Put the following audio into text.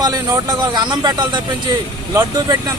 నోట్లో అన్నం పెట్టాలి తప్పించి లడ్డు పెట్టినంత.